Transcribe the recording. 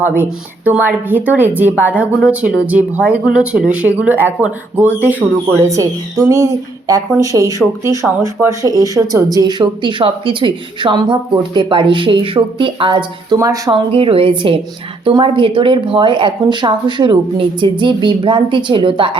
হবে। তোমার ভেতরে যে বাধাগুলো ছিল, যে ভয়গুলো ছিল, সেগুলো এখন গলতে শুরু করেছে। তুমি এখন সেই শক্তির সংস্পর্শে এসেছো, যে শক্তি সব কিছুই সম্ভব করতে পারে। সেই শক্তি আজ তোমার সঙ্গে রয়েছে। তোমার ভেতরের ভয় এখন সাহসে রূপ নিচ্ছে। যে বিভ্রান্তি ছিল তা।